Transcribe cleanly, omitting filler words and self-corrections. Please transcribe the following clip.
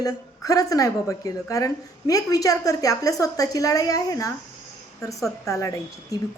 खरंच नाही बाबा केलं. कारण मी एक विचार करते, आपल्या स्वतःची लढाई आहे ना, तर स्वतः लढायची, ती बी.